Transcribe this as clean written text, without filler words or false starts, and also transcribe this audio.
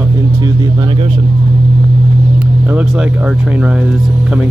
Into the Atlantic Ocean. It looks like our train ride is coming